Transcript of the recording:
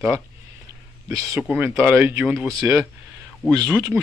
Tá? Deixa seu comentário aí de onde você é. Os últimos